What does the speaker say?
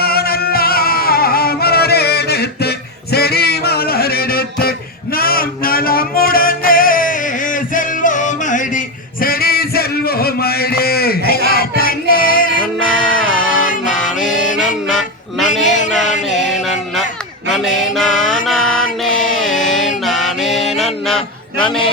நல்லா மலரெடுத்து செடி மலரெடுத்து நாம் நலமுடனே செல்வோம் அடி, செடி செல்வோம் அடி. நன்னா நானே நன்னா நனே நானே நன்னா நனே நானே நானே நன்னா நனே.